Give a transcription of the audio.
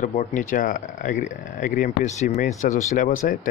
बॉटनीच्या agree MPSC मेन्सचा जो syllabus आहे.